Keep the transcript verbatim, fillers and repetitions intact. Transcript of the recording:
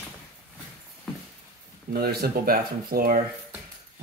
Another simple bathroom floor.